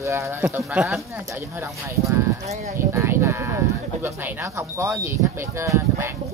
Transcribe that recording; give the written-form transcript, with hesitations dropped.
Tùng đã đến chợ Vĩnh Hội Đông này và hiện tại là khu vực này nó không có gì khác biệt các bạn.